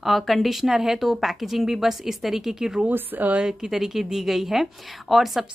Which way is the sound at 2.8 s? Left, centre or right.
Right.